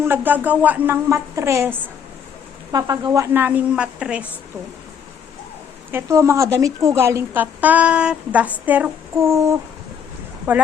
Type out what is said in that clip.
Naggagawa ng matres. Papagawa naming matres to. Ito, mga damit ko galing Qatar, duster ko. Wala.